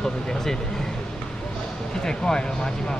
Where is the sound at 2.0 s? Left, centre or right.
Centre.